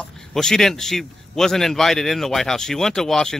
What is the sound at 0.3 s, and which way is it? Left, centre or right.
A man's voice, centre.